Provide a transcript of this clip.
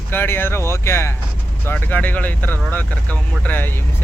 ಗಾಡಿ ಆದರೆ ಓಕೆ, ದೊಡ್ಡ ಗಾಡಿಗಳು ಈ ಥರ ರೋಡಲ್ಲಿ ಕರ್ಕೊಂಬಂದ್ಬಿಟ್ರೆ ಹಿಂಸೆ.